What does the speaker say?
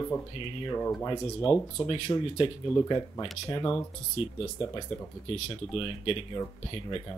For Payoneer or Wise as well. So make sure you're taking a look at my channel to see the step-by-step application to getting your Payoneer account.